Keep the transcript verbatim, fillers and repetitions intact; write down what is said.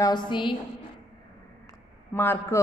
Now see marker.